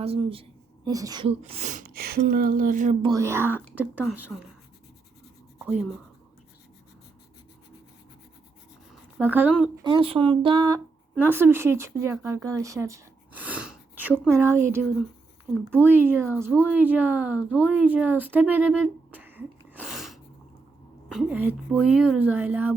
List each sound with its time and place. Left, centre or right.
0.0 s a woman's voice: centre
5.5 s writing: centre
9.1 s a woman's voice: centre
9.8 s a woman's voice: centre